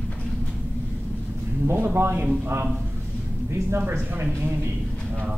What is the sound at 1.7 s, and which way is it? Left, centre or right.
Speech, right.